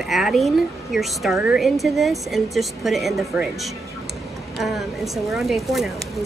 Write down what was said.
Adding your starter into this and just put it in the fridge. And so we're on day 4 now.